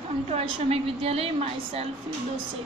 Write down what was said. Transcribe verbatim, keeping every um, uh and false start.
Welcome to Ashramik Vidyalaya, myself Firdose.